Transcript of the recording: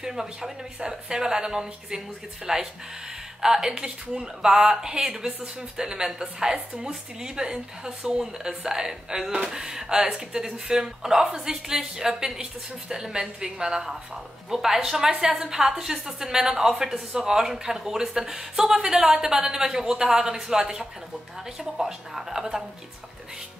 Film, aber ich habe ihn nämlich selber leider noch nicht gesehen, muss ich jetzt vielleicht endlich tun, war, hey, du bist das fünfte Element. Das heißt, du musst die Liebe in Person sein. Also es gibt ja diesen Film und offensichtlich bin ich das fünfte Element wegen meiner Haarfarbe. Wobei es schon mal sehr sympathisch ist, dass den Männern auffällt, dass es orange und kein Rot ist, denn super viele Leute meinen immer, ich habe rote Haare und ich so, Leute, ich habe keine roten Haare, ich habe orangene Haare, aber darum geht's heute nicht.